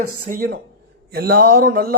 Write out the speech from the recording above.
செய்யணும். எல்லாரும் நல்லா.